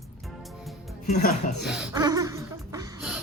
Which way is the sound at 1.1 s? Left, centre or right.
Left.